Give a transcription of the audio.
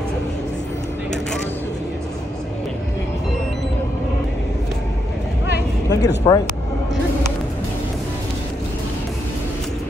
Can I get a Sprite? Sure.